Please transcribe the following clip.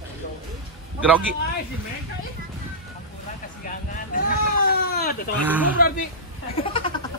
Grogi. Ah, berarti.